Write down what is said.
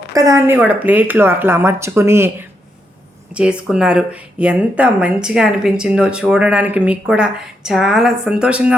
ఒక్కదాన్ని కూడా ప్లేట్లో అట్లా అమర్చుకుని చేసుకున్నారు. ఎంత మంచిగా అనిపించిందో చూడడానికి మీకు కూడా చాలా సంతోషంగా.